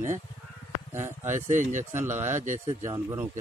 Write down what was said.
में ऐसे इंजेक्शन लगाया जैसे जानवरों के।